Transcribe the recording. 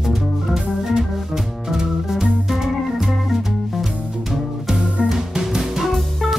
(no speech)